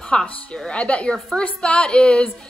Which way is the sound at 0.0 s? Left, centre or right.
Centre.